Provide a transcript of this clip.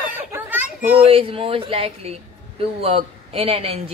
Who is most likely to work in an NGO?